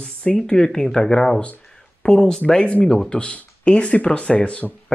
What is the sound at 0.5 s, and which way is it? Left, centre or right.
Speech, left.